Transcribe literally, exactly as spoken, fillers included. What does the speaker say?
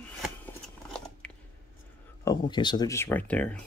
Oh, okay, so they're just right there.